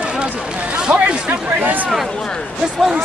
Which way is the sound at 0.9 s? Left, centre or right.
Right.